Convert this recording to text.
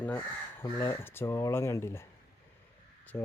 പിന്നെ നമ്മൾ ചോളം കണ്ടില്ലേ?